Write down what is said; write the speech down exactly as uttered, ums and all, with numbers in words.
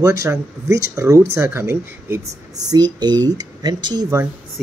Trunk, which roots are coming? It's C eight and T one, C.